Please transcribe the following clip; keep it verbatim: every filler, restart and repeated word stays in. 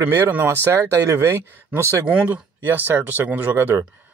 Primeiro não acerta, aí ele vem no segundo e acerta o segundo jogador.